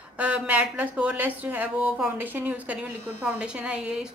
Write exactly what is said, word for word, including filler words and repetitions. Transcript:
Matte plus poreless जो है वो फाउंडेशन यूज़ कर रही हूँ, लिक्विड फाउंडेशन है ये।